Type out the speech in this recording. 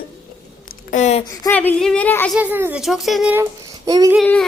Ha, bildirimleri açarsanız da çok sevinirim. Ve bildirimleri